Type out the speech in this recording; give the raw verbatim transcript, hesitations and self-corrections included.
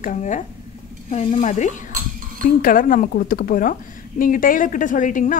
இருக்காங்க. இந்த மாதிரி பிங்க் கலர் நம்ம கொடுத்துக்க போகிறோம். நீங்கள் டெய்லர்கிட்ட சொல்லிட்டிங்கன்னா.